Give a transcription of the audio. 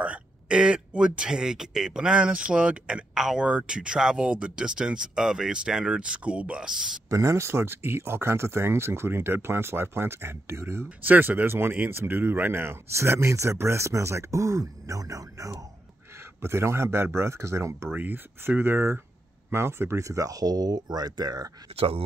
It would take a banana slug an hour to travel the distance of a standard school bus. Banana slugs eat all kinds of things, including dead plants, live plants, and doo-doo. Seriously, there's one eating some doo-doo right now. So that means their breath smells like, ooh, no, no, no. But they don't have bad breath because they don't breathe through their mouth. They breathe through that hole right there. It's a